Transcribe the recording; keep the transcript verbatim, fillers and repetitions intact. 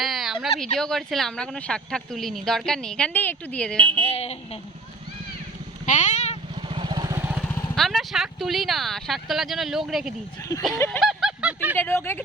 হ্যাঁ, আমরা ভিডিও করছিলাম, আমরা কোনো শাক ঠাক তুলিনি, দরকার নেই, এখান থেকেই একটু দিয়ে দেবে আমাকে। হ্যাঁ, আমরা শাক তুলি না, শাক তোলার জন্য লোক রেখে দিয়েছি। দু তিনটে লোক রেখে।